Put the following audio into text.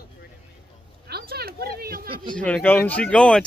I'm trying to put it in your mouth. She wanna go. She going.